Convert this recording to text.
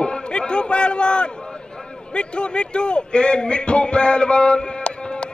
مٹھو پہلوان، مٹھو، مٹھو۔ اے مٹھو پہلوان۔